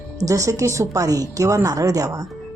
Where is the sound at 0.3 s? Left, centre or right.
Right.